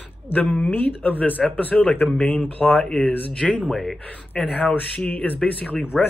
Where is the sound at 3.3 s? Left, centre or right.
Left.